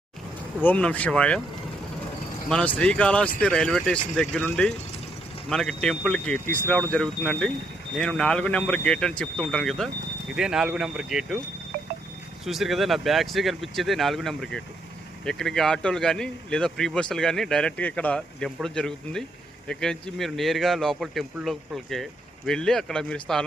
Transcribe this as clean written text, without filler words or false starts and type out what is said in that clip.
ఓం నమః శివాయ. మన శ్రీకాళహస్తి రైల్వే స్టేషన్ దగ్గర నుండి మనకి టెంపుల్కి తీసుకురావడం జరుగుతుందండి. నేను 4 నెంబర్ గేట్ అని చెప్తూ ఉంటాను కదా, ఇదే 4 నెంబర్ గేటు. చూసారు కదా, నా బ్యాక్ సైడ్ కనిపించేది 4 నెంబర్ గేటు. ఇక్కడికి ఆటోలు కానీ లేదా ఫ్రీ బస్సులు కానీ డైరెక్ట్గా ఇక్కడ దింపడం జరుగుతుంది. ఇక్కడి నుంచి మీరు నేరుగా లోపల టెంపుల్ లోపలికి వెళ్ళి అక్కడ మీరు స్థానం.